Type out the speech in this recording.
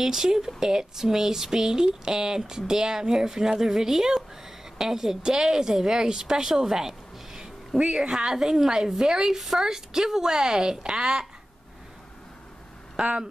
YouTube, it's me, Speedee, and today I'm here for another video, and today is a very special event. We are having my very first giveaway at